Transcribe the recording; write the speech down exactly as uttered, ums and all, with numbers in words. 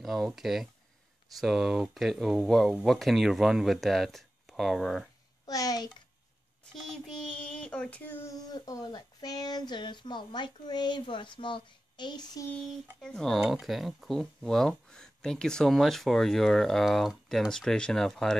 Oh, okay. So, okay, what what can you run with that power? Like T V or two, or like fans, or a small microwave, or a small A C and stuff. Oh, okay, cool. Well, thank you so much for your uh, demonstration of how to